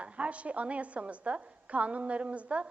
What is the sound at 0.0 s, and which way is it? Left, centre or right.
A woman's voice, right.